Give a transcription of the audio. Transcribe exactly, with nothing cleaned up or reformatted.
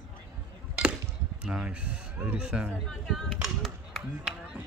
Nice. eighty-seven.